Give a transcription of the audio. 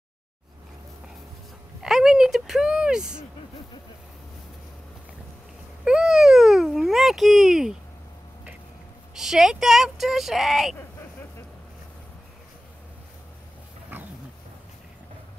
I Winnie the Poohs. Ooh, Mackie. Shake after shake.